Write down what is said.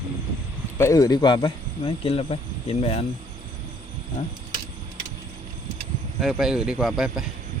ไปอึดีกว่าไป ไม่กินแล้วไป กินไปอัน ฮะ เออ ไปอึดีกว่า ไป ไป